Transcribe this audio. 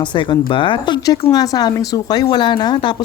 Second batch. Pag-check ko nga sa aming sukay, wala na. Tapos